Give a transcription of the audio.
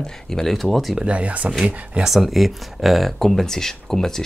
يبقى لقيته واطي، يبقى ده هيحصل إيه؟ هيحصل إيه؟ Compensation.